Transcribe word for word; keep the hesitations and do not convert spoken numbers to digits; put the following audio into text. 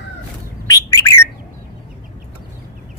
(no speech)